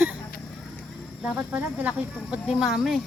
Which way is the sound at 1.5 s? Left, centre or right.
Centre.